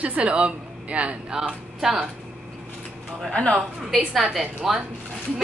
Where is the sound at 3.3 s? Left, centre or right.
Centre.